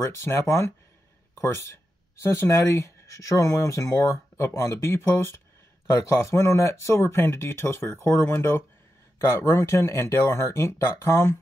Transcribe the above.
Ritz Snap-on. Of course, Cincinnati, Sherwin-Williams and more up on the B post. Got a cloth window net, silver painted details for your quarter window. Got Remington and DaleEarnhardtInc.com.